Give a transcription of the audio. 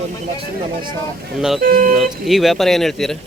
1,40,000. 1.40. ಈಗ ವ್ಯಾಪಾರ ಏನು ಹೇಳ್ತೀರಾ?